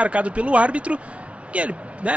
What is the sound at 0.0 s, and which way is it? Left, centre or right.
Speech, right.